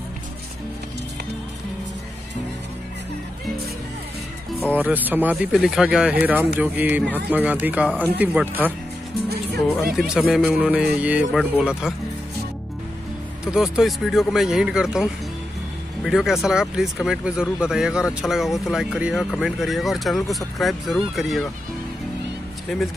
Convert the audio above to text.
और समाधि पे लिखा गया है राम, जो कि महात्मा गांधी का अंतिम वर्ड था, जो अंतिम समय में उन्होंने ये वर्ड बोला था। तो दोस्तों इस वीडियो को मैं यहीं करता हूँ। वीडियो कैसा लगा प्लीज़ कमेंट में ज़रूर बताइएगा, और अच्छा लगा हो तो लाइक करिएगा, कमेंट करिएगा और चैनल को सब्सक्राइब ज़रूर करिएगा। चलिए मिलते।